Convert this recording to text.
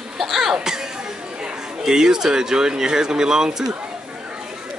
Ow! Get used to it, Jordan. Your hair's gonna be long too.